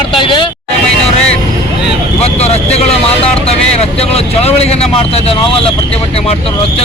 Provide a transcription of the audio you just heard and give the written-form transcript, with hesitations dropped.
ಮಾಡ್ತಾ ಇದೆ. ಸಿದ್ದರಾಮಯ್ಯನವರೇ, ಇವತ್ತು ರಸ್ತೆಗಳು ಮಾತಾಡ್ತವೆ, ರಸ್ತೆಗಳು ಚಳವಳಿಗಳನ್ನ ಮಾಡ್ತಾ ಇದ್ದಾವೆ. ನಾವೆಲ್ಲ ಪ್ರತಿಭಟನೆ ಮಾಡ್ತಾರೆ ರಸ್ತೆ.